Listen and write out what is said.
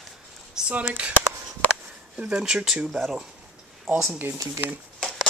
Sonic Adventure 2 Battle. Awesome GameCube game.